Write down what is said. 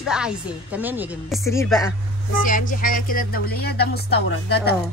بقى عايزاه. تمام يا جميل. السرير بقى بصي عندي حاجة كده الدولية، ده مستورد، ده.